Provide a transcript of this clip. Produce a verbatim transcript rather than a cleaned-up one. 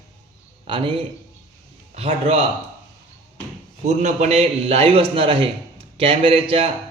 आणि हा ड्रॉ पूर्णपणे लाईव्ह असणार आहे. कॅमेऱ्याच्या.